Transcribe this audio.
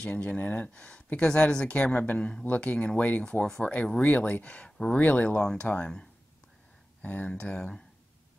Engine in it, because that is a camera I've been looking and waiting for a really, really long time. And